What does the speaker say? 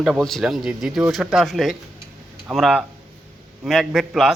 বলছিলাম যে দ্বিতীয় ওষুধটা আসলে আমরা ম্যাকভেট প্লাস।